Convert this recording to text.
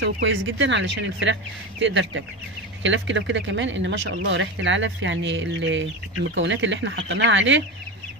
كويس جدا علشان الفراخ تقدر تاكل. خلاف كده وكده كمان ان ما شاء الله ريحه العلف، يعني المكونات اللي إحنا حطيناها عليه.